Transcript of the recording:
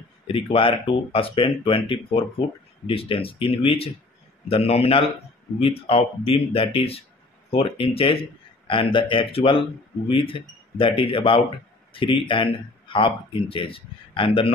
required to span 24-foot distance, in which the nominal width of beam, that is 4 inches, and the actual width, that is about 3.5 inches, and the